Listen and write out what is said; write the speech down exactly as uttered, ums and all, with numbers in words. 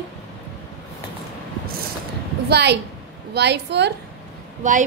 Y. Y for Y.